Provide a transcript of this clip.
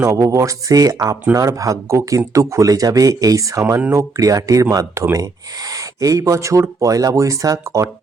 নববর্ষে আপনার ভাগ্য কিন্তু খুলে যাবে এই সামান্য ক্রিয়াটির মাধ্যমে। এই বছর পয়লা বৈশাখ।